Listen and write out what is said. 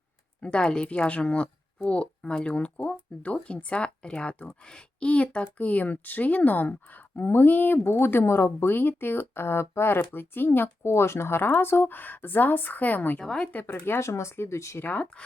Далі в'яжемо по малюнку до кінця ряду. І таким чином ми будемо робити переплетіння кожного разу за схемою. Давайте пров'яжемо слідуючий ряд.